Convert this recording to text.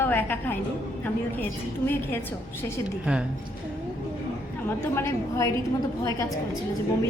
একা খাইনি, আমিও খেয়েছি, তুমিও খেয়েছো শেষের দিকে। হ্যাঁ। আমার তো মানে ভয়, রীতিমতো ভয় কাজ করছিল যে বমি।